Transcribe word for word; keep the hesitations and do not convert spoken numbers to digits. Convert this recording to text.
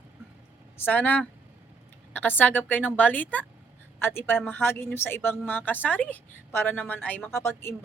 Sana nakasagap kayo ng balita at ipamahagi nyo sa ibang mga kasari para naman ay makapag-imbak.